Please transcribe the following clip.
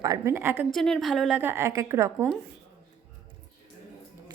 পারবেন। এক একজনের ভালো লাগা এক এক রকম।